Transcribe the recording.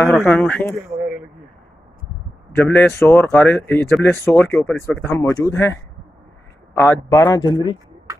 जबले सौर के ऊपर इस वक्त हम मौजूद हैं। आज 12 जनवरी।